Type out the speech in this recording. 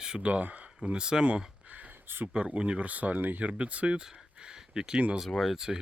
Сюди внесемо суперуніверсальний гербіцид, який називається.